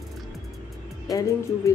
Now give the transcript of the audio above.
Elin.